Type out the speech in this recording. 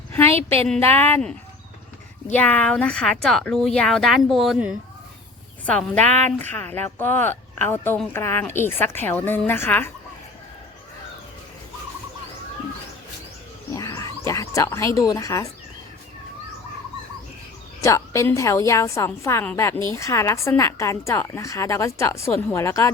ให้เป็นด้าน ยาวนะคะ เจาะรูยาวด้านบน สองด้านค่ะ แล้วก็เอาตรงกลางอีกสักแถวหนึ่งนะคะ เนี่ยค่ะจะเจาะให้ดูนะคะ เจาะเป็นแถวยาวสองฝั่งแบบนี้ค่ะ ลักษณะการเจาะนะคะเราก็เจาะส่วนหัวแล้วก็